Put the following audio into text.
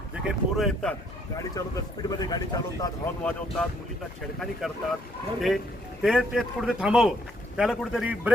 जे काही पोरं येतात, गाडी चालवतात, स्पीडमध्ये गाडी चालवतात, हॉर्न वाजवतात, मुलींना छेडखानी करतात, ते ते ते कुठे थांबावं, त्याला कुठेतरी ब्रेक.